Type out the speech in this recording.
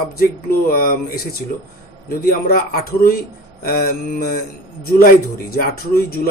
সাবজেক্টগুলো এসেছিল, যদি আমরা 18ই জুলাই ধরি, যে 18ই জুলাই।